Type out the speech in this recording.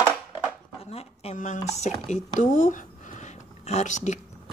Karena emang steak itu harus di.